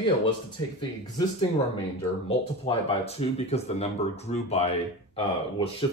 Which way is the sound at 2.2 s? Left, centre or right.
Centre.